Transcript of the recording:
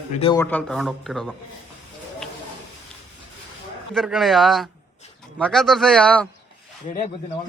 ಇದೇ ಹೋಟ್ಲಲ್ಲಿ ತಗೊಂಡು ಹೋಗ್ತಿರೋದು. ಕಣಯ್ಯ, ಮಕ ತೋರ್ಸಯ್ಯ.